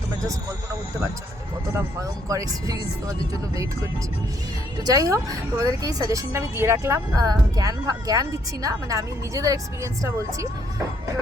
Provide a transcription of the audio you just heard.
তোমরা জাস্ট কল্পনা করতে পারছো না যে কতটা ভয়ঙ্কর এক্সপিরিয়েন্স তোমাদের জন্য ওয়েট করছে। তো যাই হোক, তোমাদেরকে এই সাজেশনটা আমি দিয়ে রাখলাম। জ্ঞান জ্ঞান দিচ্ছি না, মানে আমি নিজেদের এক্সপিরিয়েন্সটা বলছি।